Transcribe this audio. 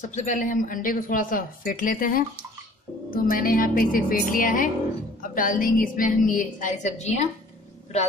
सबसे पहले हम अंडे को थोड़ा सा फेंट लेते हैं। तो मैंने यहाँ पे इसे फेंट लिया है। अब डाल देंगे इसमें हम ये सारी सब्जियाँ। तो डाल।